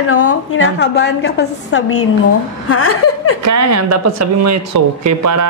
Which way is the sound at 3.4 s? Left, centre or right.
Right.